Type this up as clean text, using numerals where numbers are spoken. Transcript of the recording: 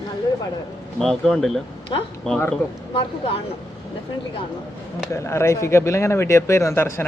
നല്ലൊരു പടമായിരുന്നു. മാർക്കോ കണ്ടില്ല? ആ? മാർക്കോ. മാർക്ക് കാണണം, ഡെഫിനറ്റ്ലി കാണണം. ഓക്കെ, റൈഫി കപിൽ എങ്ങനെ വെടിയപ്പായിരുന്നു ദർശന.